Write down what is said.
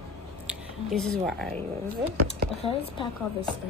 This is what I use. Okay, let's pack all this stuff.